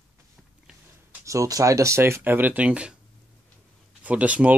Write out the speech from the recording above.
So try to save everything for the small.